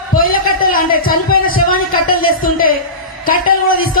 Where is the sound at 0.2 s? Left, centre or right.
Left.